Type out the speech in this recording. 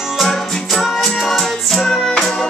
I'd be.